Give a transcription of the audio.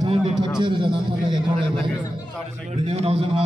बिथांमोनखौ थाग थियारि जानानै थानो थाखाय खावलायबाय। बेनि उनाव जोंहा।